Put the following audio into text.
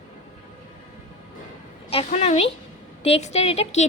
এখন আমি টেক্সটের এটা কেটে।